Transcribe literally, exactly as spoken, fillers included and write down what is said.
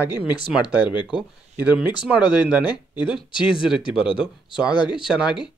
Mix ಮಾಡ್ತಾ ಇರಬೇಕು. ಇದು ಮಿಕ್ಸ್ ಮಾಡೋದ್ರಿಂದನೇ ಇದು ಚೀಸ್ ರೀತಿ ಬರೋದು. ಸೊ ಹಾಗಾಗಿ ಚೆನ್ನಾಗಿ.